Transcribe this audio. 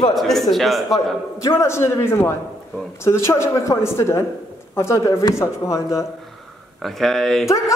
Right, listen, church, right, do you want to actually know the reason why? Go on. So the church that we're currently stood in, I've done a bit of research behind it. Okay. Don't